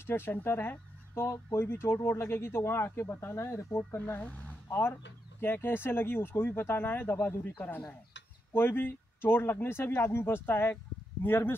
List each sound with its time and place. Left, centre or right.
0.0 s speech: left